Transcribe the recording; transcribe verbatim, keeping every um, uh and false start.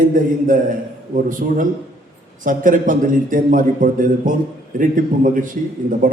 இந்த இந்த ஒரு சூழல் சர்க்கரை பந்தலில் தேன்மாரி பொழுது போல் இரட்டிப்பு மகிழ்ச்சி இந்த படம்.